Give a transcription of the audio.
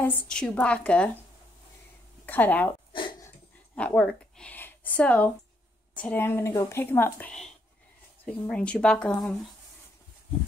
Has Chewbacca cut out at work. So today I'm going to go pick him up so we can bring Chewbacca home.